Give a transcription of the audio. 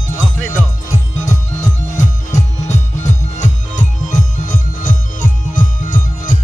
Lindo.